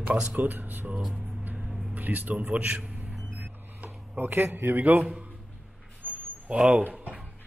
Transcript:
Passcode, so please don't watch. Okay, here we go. Wow.